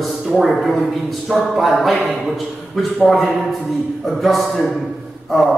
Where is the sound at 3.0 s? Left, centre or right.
Centre.